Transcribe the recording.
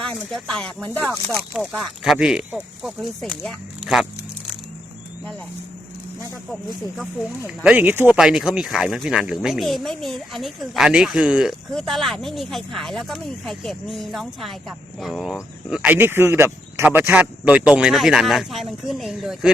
มันจะแตกเหมือนดอกกกอ่ะ ครับพี่ กกฤาษีอ่ะ ครับ นั่นแหละนั่นก็กกฤาษีก็ฟุ้งเห็นไหม แล้วอย่างนี้ทั่วไปนี่เขามีขายไหมพี่นันหรือไม่มี ไม่มีอันนี้คือ อันนี้คือ คือตลาดไม่มีใครขายแล้วก็ไม่มีใครเก็บมีน้องชายกับ อ๋อไอ้นี่คือแบบธรรมชาติโดยตรงเลยนะพี่นันนะ ใช่มันขึ้นเองโดย